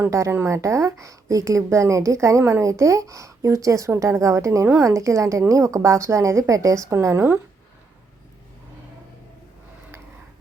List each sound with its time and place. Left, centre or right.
0.1 s a woman's voice: right